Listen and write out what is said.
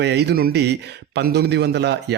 5 నుండి 1900.